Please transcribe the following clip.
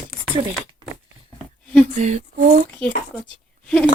Strawberry. 그리고 그게 그거지.